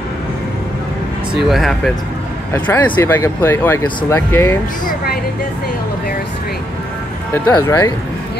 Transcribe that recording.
See what happens. I was trying to see if I could play. Oh, I can select games. You were right. It does say Olvera Street. It does, right?